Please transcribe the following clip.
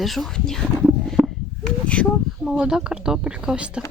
Жовтня. Ну нічого, молода картопелька ось така.